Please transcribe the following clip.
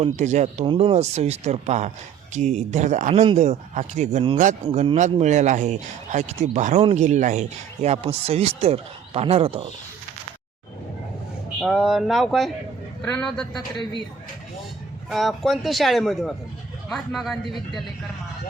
पण त्याच्या तोंडूनच सविस्तर पहा की विद्यार्थी आनंद हा किती गणगात गणनात मिळालेला आहे, हा किती भारावून गेलेला आहे, हे आपण सविस्तर पाहणार आहोत. नाव काय? प्रणव दत्तात्रय वीर. कोणत्या शाळेमध्ये होता? महात्मा गांधी विद्यालय, करमाळा.